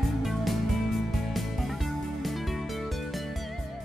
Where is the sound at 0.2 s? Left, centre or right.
Centre.